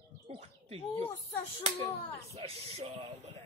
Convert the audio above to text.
Ух ты, О, сошла! Сошел, блядь.